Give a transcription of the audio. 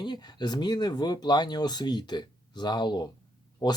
Зміни в плані освіти загалом.